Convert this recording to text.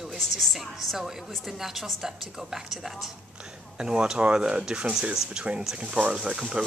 Is to sing, so it was the natural step to go back to that. And what are the differences between taking part as a composer?